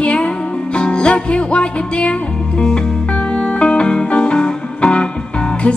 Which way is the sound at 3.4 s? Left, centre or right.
Centre.